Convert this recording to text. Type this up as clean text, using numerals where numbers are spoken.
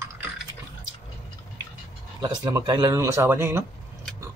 Lakas nila magkain, lalo ng asawa niya, eh, no?